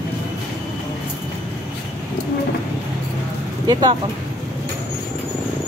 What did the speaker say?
Dito ako.